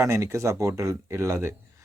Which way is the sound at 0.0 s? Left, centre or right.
Right.